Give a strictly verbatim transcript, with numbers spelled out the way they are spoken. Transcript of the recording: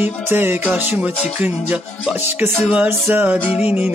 De karşıma çıkınca başkası varsa dilinin.